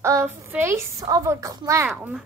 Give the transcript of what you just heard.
A face of a clown.